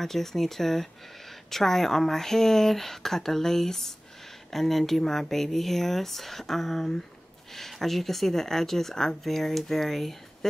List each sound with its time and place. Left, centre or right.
0.0 s speech: centre